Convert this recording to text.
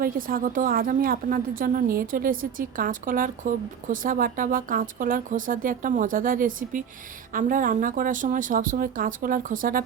সবাইকে স্বাগত। আজ আমি আপনাদের জন্য নিয়ে চলে এসেছি কাঁচকলার খোসা বাটা বা কাঁচকলার খোসা দিয়ে একটা মজাদার রেসিপি। আমরা রান্না করার সময় সবসময় কাঁচকলার খোসাটা